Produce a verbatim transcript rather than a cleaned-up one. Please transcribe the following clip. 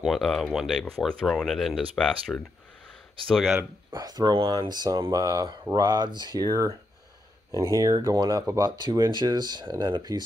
One, uh, one day before throwing it in this bastard. Still gotta throw on some uh, rods here and here going up about two inches, and then a piece.